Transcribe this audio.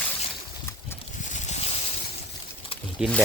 นี่ดินแบ